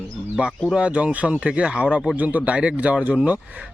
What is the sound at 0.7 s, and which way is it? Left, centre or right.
Speech, centre.